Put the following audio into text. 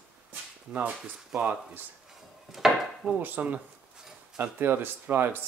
Now this part is loosened and there is drive.